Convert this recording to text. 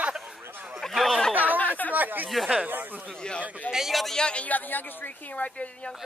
Yo. Yes. And you got the youngest street king right there, the young.